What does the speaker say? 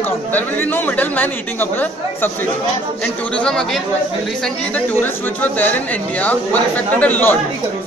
There will be no middleman eating up the subsidy. And tourism again, recently the tourists which were there in India were affected a lot.